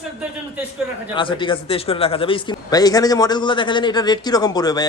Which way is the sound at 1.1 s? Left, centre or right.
Centre.